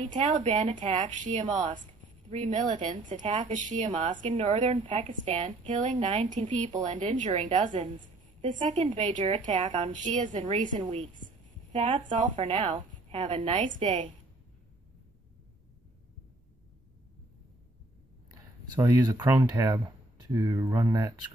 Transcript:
Taliban attack Shia mosque. Three militants attack a Shia mosque in northern Pakistan, killing 19 people and injuring dozens. The second major attack on Shias in recent weeks. That's all for now. Have a nice day. So I use a crontab to run that script.